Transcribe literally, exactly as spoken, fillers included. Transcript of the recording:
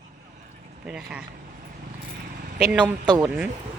ดูนะคะ เป็นนมตุ๋น